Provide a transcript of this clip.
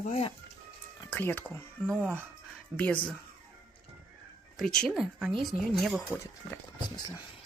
Клетку, но без причины они из нее не выходят. Да, в смысле.